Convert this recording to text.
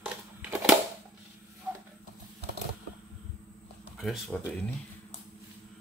Oke, seperti ini.